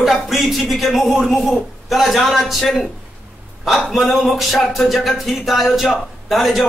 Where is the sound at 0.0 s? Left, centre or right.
Centre.